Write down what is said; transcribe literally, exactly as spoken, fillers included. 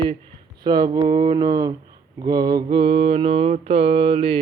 শ্রাবণ গগন তলে।